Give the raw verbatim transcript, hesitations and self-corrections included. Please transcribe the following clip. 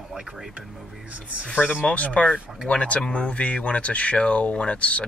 Like rape in movies. It's For the most really part, when it's a movie, when it's a show, when it's a